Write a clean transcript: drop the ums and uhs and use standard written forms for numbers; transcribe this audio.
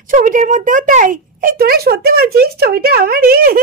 ছবিটার মধ্যেও তাই। এই তোরা সত্যি বলছিস ছবিটা আমারই?